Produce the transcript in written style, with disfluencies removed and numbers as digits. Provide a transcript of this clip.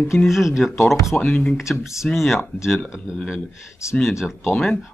كاينين جوج ديال الطرق، سواء انني كنكتب السمية ديال ال domaine.